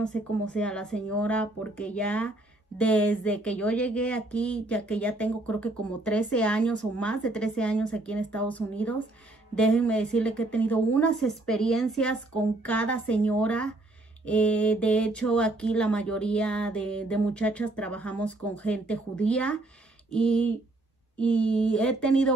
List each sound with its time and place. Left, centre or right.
0.0 s speech: centre